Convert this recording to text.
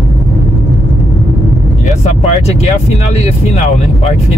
E essa parte aqui é a final, né? Parte final.